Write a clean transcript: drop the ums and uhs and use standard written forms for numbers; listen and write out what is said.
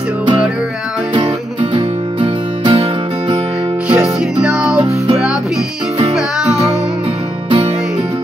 The world around you, 'cause you know where I'll be found. Hey.